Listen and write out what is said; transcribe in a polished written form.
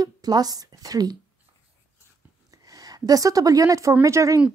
plus 3. The suitable unit for measuring.